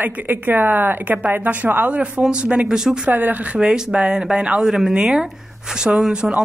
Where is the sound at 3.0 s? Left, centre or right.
Right.